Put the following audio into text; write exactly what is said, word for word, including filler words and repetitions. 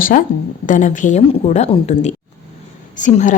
ధన వ్యయం కూడా ఉంటుంది. సింహ.